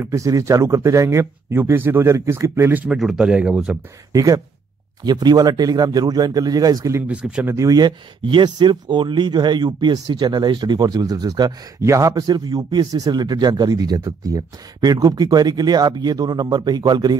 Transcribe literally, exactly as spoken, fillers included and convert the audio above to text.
Practice series चालू करते जाएंगे, यूपीएससी दो हज़ार इक्कीस की प्लेलिस्ट में जुड़ता जाएगा वो सब, ठीक है। ये फ्री वाला टेलीग्राम जरूर ज्वाइन कर लीजिएगा, इसकी लिंक डिस्क्रिप्शन में दी हुई है। ये सिर्फ ओनली जो है यूपीएससी चैनल है study for civil services का, यहाँ पे सिर्फ यूपीएससी से रिलेटेड जानकारी दी जा सकती है। पेड ग्रुप की क्वेरी के लिए आप ये दोनों नंबर पे ही कॉल करिएगा।